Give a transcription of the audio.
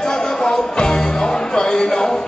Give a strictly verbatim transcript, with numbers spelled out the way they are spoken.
Talk about crying out, crying out.